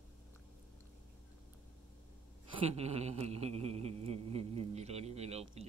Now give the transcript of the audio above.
You don't even open